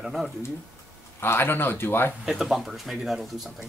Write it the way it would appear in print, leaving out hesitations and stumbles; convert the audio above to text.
I don't know, do you? I don't know, do I? Hit the bumpers. Maybe that'll do something.